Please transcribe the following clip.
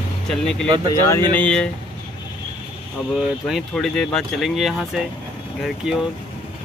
चलने के लिए तैयार ही नहीं है। अब तो वहीं थोड़ी देर बाद चलेंगे यहाँ से घर की ओर।